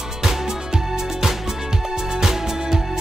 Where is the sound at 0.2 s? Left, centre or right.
Centre.